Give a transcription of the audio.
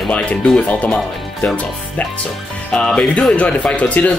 And what I can do with Ultima in terms of that. So, but if you do enjoy the fight, consider